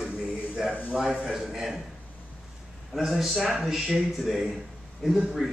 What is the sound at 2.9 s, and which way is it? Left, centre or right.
A man's voice, centre.